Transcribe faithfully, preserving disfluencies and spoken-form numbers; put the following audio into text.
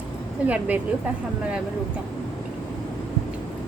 ไปหย่อนเบ็ดหรือไปทำอะไรไม่รู้จ้ะ